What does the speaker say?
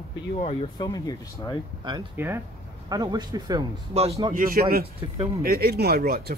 But you're filming here just now. And? Yeah? I don't wish to be filmed. Well, that's not your right to film me. It is my right to